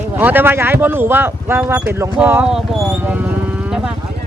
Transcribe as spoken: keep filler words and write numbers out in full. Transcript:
อ๋อแต่ว่ายายบ่รู้ว่าว่าว่าเป็นหลวงพ่อ บ่บ่บ่แต่ว่า